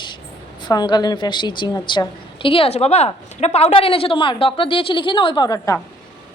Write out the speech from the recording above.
Fungal infection, ইচিং। আচ্ছা, ঠিকই আছে বাবা। এটা পাউডার এনেছে তোমার ডক্টর দিয়েছে লিখে না, ওই পাউডারটা।